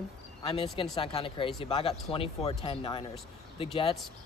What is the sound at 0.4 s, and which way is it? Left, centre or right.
Speech, centre.